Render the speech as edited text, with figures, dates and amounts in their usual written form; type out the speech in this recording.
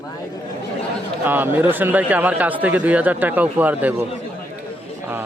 মীর হোসেন ভাইকে আমার কাছ থেকে 2000 টাকা উপহার দেব।